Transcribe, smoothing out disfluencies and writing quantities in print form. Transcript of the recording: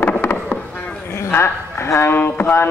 Ahaṃ.